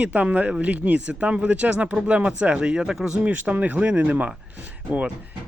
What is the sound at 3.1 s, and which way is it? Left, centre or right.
Speech, right.